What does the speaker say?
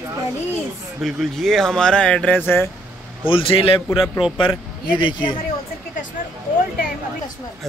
दहलीज। बिल्कुल, ये हमारा एड्रेस है, होलसेल है पूरा प्रॉपर। ये देखिए हमारे होलसेल के customer all time अभी कस्टमर।